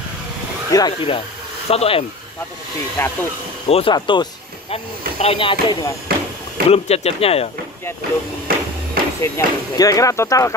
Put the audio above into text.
Kira-kira 1 M. 1 lebih 100. Oh, 100. Kan trainya aja itu, Mas. Belum cat-catnya ya? Belum cat, belum mesinnya belum. Kira-kira total.